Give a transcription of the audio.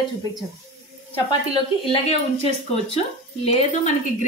చూపించాను. చపాతీలోకి ఇలాగే ఉంచేసుకోవచ్చు, లేదు మనకి.